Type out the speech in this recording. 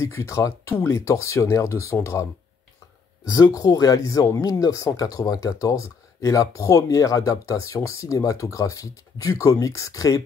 Exécutera tous les tortionnaires de son drame. The Crow, réalisé en 1994, est la première adaptation cinématographique du comics créé.